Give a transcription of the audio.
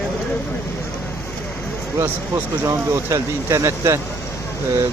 Burası koskocaman bir oteldi. İnternette.